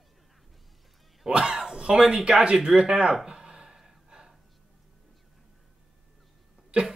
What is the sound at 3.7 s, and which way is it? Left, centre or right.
Gasp, centre.